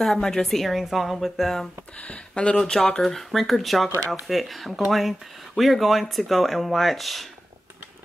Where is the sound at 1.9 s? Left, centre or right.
Left.